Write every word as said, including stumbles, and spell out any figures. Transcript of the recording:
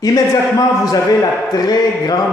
Immédiatement, vous avez la très grande